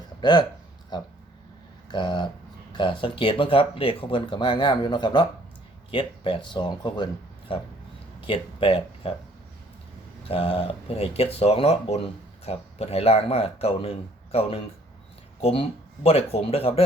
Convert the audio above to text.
ครับเด้อครับ ก็สังเกตมั้งครับเลขของเพิ่นก็มางามอยู่เนาะครับเนาะ782ของเพิ่นครับ78ครับ ก็เพิ่นให้72เนาะบนครับเพิ่นให้ล่างมา91 91กลมบ่ได้ขมเด้อครับเด้อ